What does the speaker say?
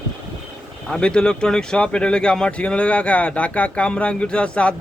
Abid electronic shop, এটা লেগে আমার ঠিকানা লেখা ঢাকা কামরাঙ্গীরচর চাঁদ।